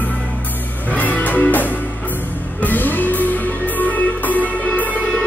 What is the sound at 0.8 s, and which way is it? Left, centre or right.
Music, left.